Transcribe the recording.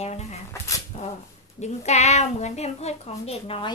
นะคะก็ดึงกาวเหมือนแพมเพิร์สของเด็กน้อย